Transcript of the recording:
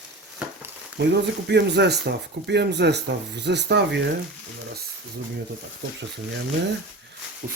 Moi drodzy, kupiłem zestaw. Kupiłem zestaw. W zestawie, zaraz zrobimy to tak, to przesuniemy.